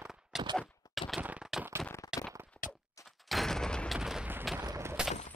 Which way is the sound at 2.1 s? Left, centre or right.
Centre.